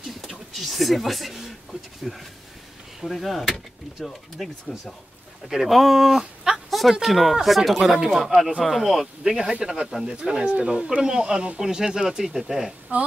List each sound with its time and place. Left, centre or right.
0.3 s a sound: centre
3.0 s speech: centre
5.5 s speech: centre
10.1 s speech: centre